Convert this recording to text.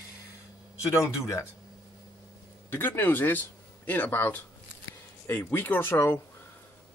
So don't do that. The good news is, in about a week or so,